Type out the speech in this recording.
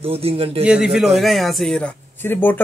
2-3 घंटे ये रिफिल होएगा यहाँ से, ये रहा सिर्फ बोतल।